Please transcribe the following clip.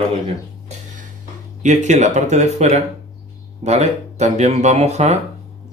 Muy bien. Y aquí en la parte de fuera, ¿vale? También vamos a